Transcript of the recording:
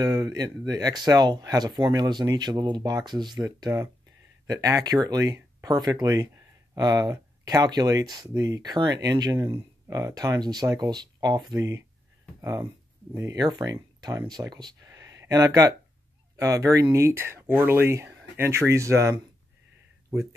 The Excel has a formulas in each of the little boxes that accurately, perfectly calculates the current engine and times and cycles off the airframe time and cycles. And I've got very neat, orderly entries with